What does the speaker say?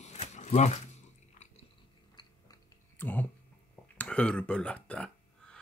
Hyvä. Oho. Höyry pöllähtää.